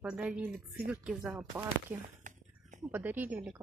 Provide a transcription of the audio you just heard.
Подарили цирки, зоопарки. Ну, подарили или как.